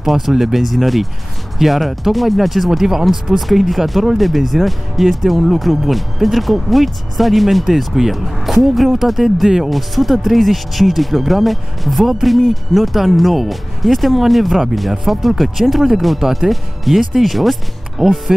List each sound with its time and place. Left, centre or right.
0.0 s speech: centre